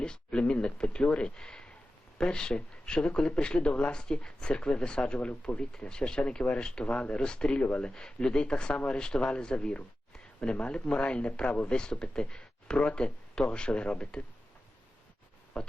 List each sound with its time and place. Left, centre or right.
0.0 s speech: left
6.8 s speech: left
7.9 s speech: centre
11.5 s speech: left
11.8 s speech: left
15.6 s speech: left